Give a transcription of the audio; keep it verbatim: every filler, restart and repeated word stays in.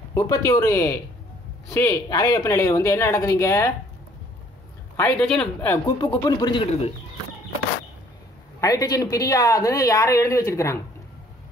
முப்பத்தி ஒரு சி அறை வெப்பநிலையில் வந்து என்ன நடக்குதுங்க? ஹைட்ரஜன் குப்பு குப்புன்னு பிரிஞ்சுக்கிட்டு இருக்குது. ஹைட்ரஜன் பிரியாதுன்னு யாரோ எழுதி வச்சிருக்கிறாங்க.